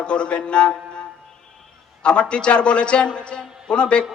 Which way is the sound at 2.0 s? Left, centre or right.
Left.